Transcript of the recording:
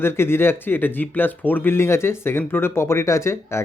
আপনাদেরকে দিয়ে রাখছি, এটা G+4 building আছে, সেকেন্ড ফ্লোরে প্রপার্টিটা আছে।